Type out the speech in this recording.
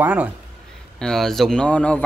Quá rồi. Dùng nó.